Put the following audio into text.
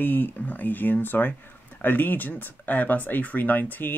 Not Aegean, sorry, Allegiant Airbus A319.